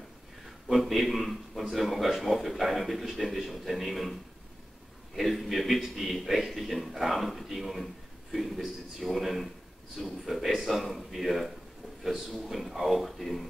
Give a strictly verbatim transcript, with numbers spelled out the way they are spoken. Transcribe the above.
Und neben unserem Engagement für kleine und mittelständische Unternehmen helfen wir mit, die rechtlichen Rahmenbedingungen für Investitionen zu verbessern, und wir versuchen auch, den